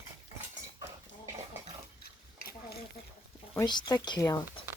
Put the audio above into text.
Ось таке от.